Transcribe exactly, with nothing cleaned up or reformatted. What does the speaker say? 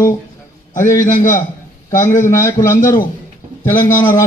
అదేవిధంగా కాంగ్రెస్ నాయకులందరూ తెలంగాణ రాష్ట్ర.